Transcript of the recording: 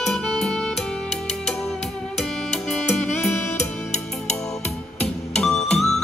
(no speech)